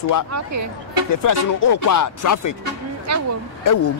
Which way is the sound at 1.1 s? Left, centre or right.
Left.